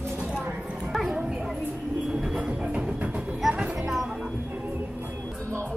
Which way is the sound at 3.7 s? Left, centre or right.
Centre.